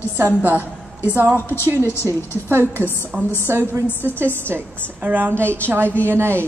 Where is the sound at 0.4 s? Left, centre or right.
Right.